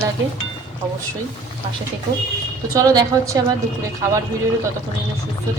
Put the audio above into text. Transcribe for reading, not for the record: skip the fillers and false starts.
লাগে অবশ্যই পাশে থেকো। তো চলো, দেখা হচ্ছে আবার দুপুরে খাবার ভিডিওতে। ততক্ষণ যেন সুস্থ।